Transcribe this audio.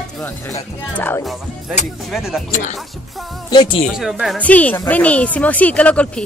Ciao. Vedi, si vede da qui. Lei chi è? Sì, benissimo, sì, che lo colpisce.